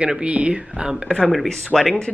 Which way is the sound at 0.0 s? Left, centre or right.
Right.